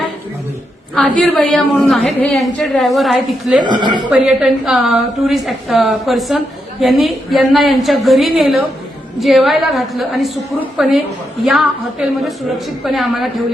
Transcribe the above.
आदिर भैया म्हणून आहेत, हे यांचे ड्रायव्हर आहेत इथले पर्यटन टुरिस्ट पर्सन. यांनी यांना यांच्या घरी नेलं, जेवायला घातलं आणि सुखरूपपणे या हॉटेलमध्ये सुरक्षितपणे आम्हाला ठेवले.